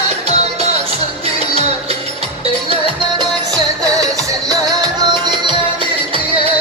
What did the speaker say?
Kaynasın diller, eller ne derse desinler, o dilleri diye.